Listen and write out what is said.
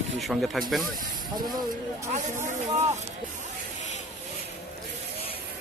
সঙ্গে থাকবেন।